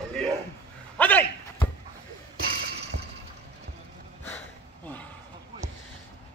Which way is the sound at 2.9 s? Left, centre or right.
Right.